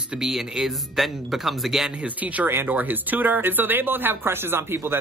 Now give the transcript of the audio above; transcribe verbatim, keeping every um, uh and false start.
To be and is, then becomes again his teacher and or his tutor. And so they both have crushes on people that